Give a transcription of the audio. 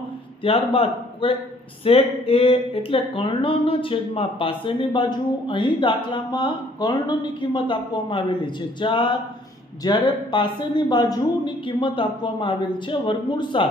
ત્યારબાદ સેક એ એટલે કર્ણના છેદમાં પાસેની બાજુ. અહીં દાખલામાં કર્ણની કિંમત આપવામાં આવેલી છે 4, જ્યારે પાસેની બાજુની કિંમત આપવામાં આવેલી છે વર્ગમૂળ 7.